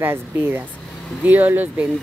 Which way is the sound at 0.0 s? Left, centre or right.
Right.